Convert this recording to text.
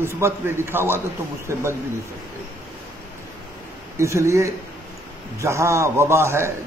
किस्मत में लिखा हुआ तो तुम उससे बच भी नहीं सकते। इसलिए जहां वबा है,